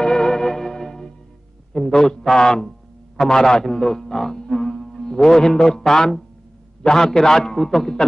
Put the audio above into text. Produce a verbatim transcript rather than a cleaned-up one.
हिंदुस्तान, हमारा हिंदुस्तान, वो हिंदुस्तान जहां के राजपूतों की।